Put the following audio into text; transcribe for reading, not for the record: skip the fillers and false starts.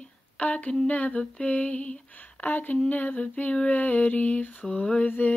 I could never be, I could never be ready for this.